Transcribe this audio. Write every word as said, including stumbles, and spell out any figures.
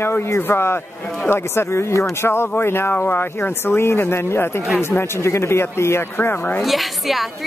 Know you've, uh, like I said, you were in Charlevoix, now uh, here in Saline, and then I think you mentioned you're going to be at the uh, Crim, right? Yes, yeah. Three.